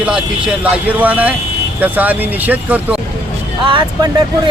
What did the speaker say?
अतिशय लाजीरवाण आहे, त्याचा आम्ही निषेध करतो. आज पंढरपूर.